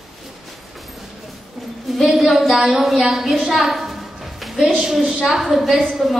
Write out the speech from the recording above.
Wyglądają jak wieszaki. Wyszły z szafy bez pomocy.